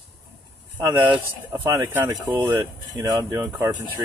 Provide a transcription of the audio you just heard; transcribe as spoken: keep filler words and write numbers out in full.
I don't know, it's, I find it kind of cool that, you know, I'm doing carpentry.